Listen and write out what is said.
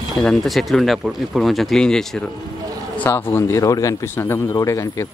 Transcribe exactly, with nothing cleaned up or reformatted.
ఇదంతా చెట్లు ఉండే అప్పుడు, ఇప్పుడు కొంచెం క్లీన్ చేసిర్రు, సాఫ్గా ఉంది. రోడ్డు కనిపిస్తుంది, అంతకుముందు రోడే కనిపించదు.